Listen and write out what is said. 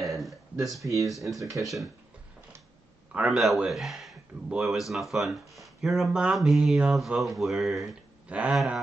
And disappears into the kitchen. I remember that word. Boy, was not fun. You remind me of a word that I.